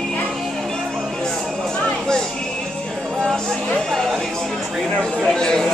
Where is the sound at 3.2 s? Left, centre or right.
Centre.